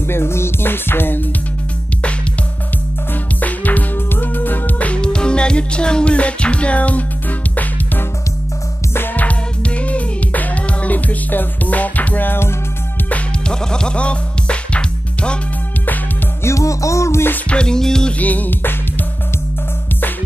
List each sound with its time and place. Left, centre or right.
0.0 s music: left
3.3 s music: left
9.1 s music: left
13.5 s music: centre
16.4 s music: left
17.5 s music: centre
18.2 s music: left